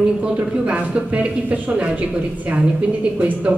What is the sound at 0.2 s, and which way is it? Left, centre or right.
Speech, centre.